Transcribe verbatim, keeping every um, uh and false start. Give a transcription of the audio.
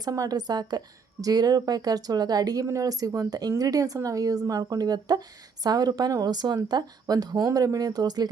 ಮಾಡಿರಿ ಸಾಕು, ಜೀರೋ ರೂಪಾಯಿ ಖರ್ಚೊಳಗೆ ಅಡುಗೆ ಮನೆಯೊಳಗೆ ಸಿಗುವಂಥ ಇಂಗ್ರೀಡಿಯೆಂಟ್ಸ್ ನಾವು ಯೂಸ್ ಮಾಡ್ಕೊಂಡು ಇವತ್ತು ಸಾವಿರ ರೂಪಾಯಿನ ಉಳಿಸುವಂಥ ಒಂದು ಹೋಮ್ ರೆಮಿಡಿ ತೋರಿಸ್ಲಿಕ್ಕೆ.